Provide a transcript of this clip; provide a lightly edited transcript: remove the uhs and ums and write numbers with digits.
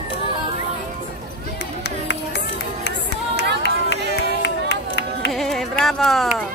Bravo!